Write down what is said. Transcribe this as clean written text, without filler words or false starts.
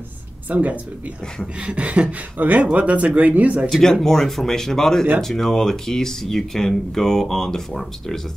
Some guys would be happy. Okay, well, that's a great news, actually. To get more information about it and to know all the keys, you can go on the forums. There's a